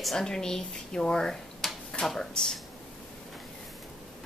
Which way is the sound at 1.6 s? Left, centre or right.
Centre.